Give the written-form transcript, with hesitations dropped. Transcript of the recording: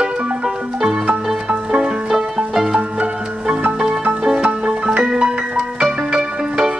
(no speech)